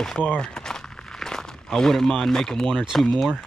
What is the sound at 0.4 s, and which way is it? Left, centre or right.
Walk, centre.